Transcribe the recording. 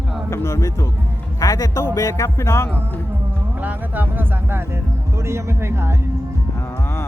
คำนวณไม่ถูก ขายแต่ตู้เบสครับพี่น้อง กลางก็ทำก็สั่งได้แต่ตู้นี้ยังไม่เคยขาย อ๋อ